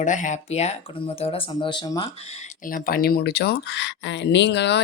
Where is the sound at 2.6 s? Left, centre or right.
Left.